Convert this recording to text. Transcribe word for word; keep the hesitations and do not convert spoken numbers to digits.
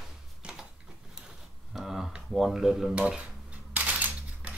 Uh, one little knot.